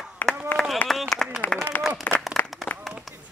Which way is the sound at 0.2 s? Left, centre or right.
Left.